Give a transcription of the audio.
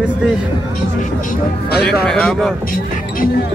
Grüß dich.